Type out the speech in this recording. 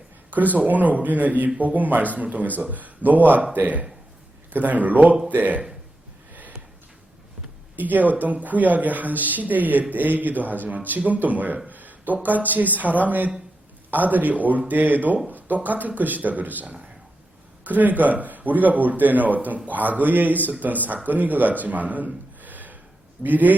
그래서 오늘 우리는 이 복음 말씀을 통해서 노아 때, 그 다음에 롯 때, 이게 어떤 구약의 한 시대의 때이기도 하지만 지금 또 뭐예요? 똑같이 사람의 아들이 올 때에도 똑같을 것이다 그러잖아요. 그러니까 우리가 볼 때는 어떤 과거에 있었던 사건인 것 같지만은 미래에